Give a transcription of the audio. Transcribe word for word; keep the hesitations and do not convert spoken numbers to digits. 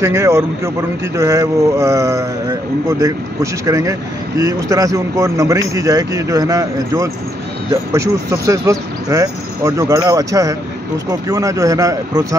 देखेंगे और उनके ऊपर उनकी जो है वो आ, उनको देख कोशिश करेंगे कि उस तरह से उनको नंबरिंग की जाए कि जो है ना जो पशु सबसे स्वस्थ है और जो गाड़ा अच्छा है तो उसको क्यों ना जो है ना प्रोत्साहन।